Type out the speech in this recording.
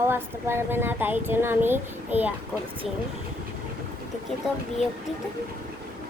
আসতে পারবে না, তাই জন্য আমি এই করছি। দেখি তো বিরক্তি তো।